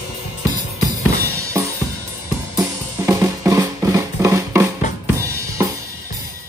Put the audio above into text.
(no speech)